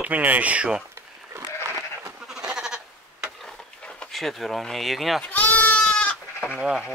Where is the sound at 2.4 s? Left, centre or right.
Centre.